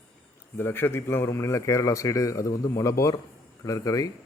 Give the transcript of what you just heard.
இந்த லட்சத்தீப்லாம் வரும் இல்லைங்களா, கேரளா சைடு, அது வந்து மலபார் கடற்கரை.